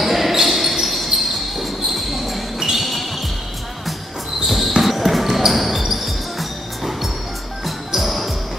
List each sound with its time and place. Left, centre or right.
0.0 s basketball bounce: centre
4.5 s basketball bounce: centre
5.8 s basketball bounce: centre
6.0 s music: centre